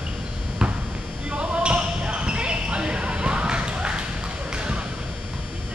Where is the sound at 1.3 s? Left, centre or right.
Right.